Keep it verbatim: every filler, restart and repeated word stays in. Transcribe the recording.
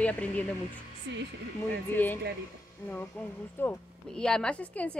Aprendiendo mucho. Sí, muy bien. Clarita. No, con gusto. Y además es que en